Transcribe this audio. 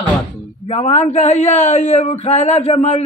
जवान तो है ये खायला से मर।